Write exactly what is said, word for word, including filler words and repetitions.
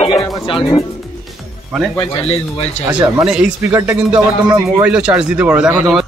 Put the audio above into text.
মানে মোবাইল। আচ্ছা, মানে এই স্পিকারটা কিন্তু আবার তোমরা মোবাইলও চার্জ দিতে পারো। দেখো তোমার।